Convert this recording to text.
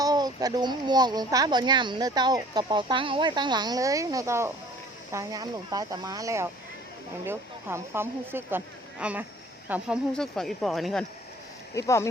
กระดุมหมวกหลวงตาบ่ย่ำเน่อเจ้า กระเป๋าตังค์เอาไว้ตังหลังเลยเน่อเจ้า ตายามหลวงตาจะมาแล้ว เดี๋ยวถามความฮู้สึกก่อน เอามา ถามความฮู้สึกของอี่ป้อนี่ก่อน อี่ป้อมี